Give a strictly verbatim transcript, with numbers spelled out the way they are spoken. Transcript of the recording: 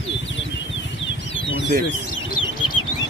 Six.